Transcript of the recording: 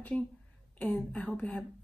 And I hope you have.